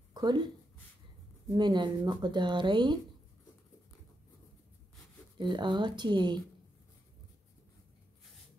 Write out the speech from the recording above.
كل من المقدارين الآتيين.